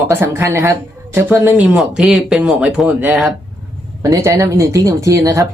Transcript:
วกก็สำคัญนะครับ ถ้าเพื่อนไม่มีหมวกที่เป็นหมวกไหมพรมแบบนี้นะครับ วันนี้จะแนะนำอีกหนึ่งเทคนิควิธีนะครับ